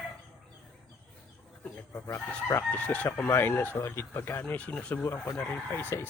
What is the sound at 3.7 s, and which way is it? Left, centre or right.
Speech, left.